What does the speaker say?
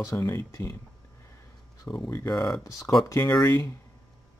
2018. So we got Scott Kingery.